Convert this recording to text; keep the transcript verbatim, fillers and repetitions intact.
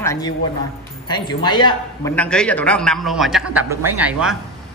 Là nhiêu quên rồi, tháng triệu mấy á, mình đăng ký cho tụi nó một năm luôn mà chắc nó tập được mấy ngày quá.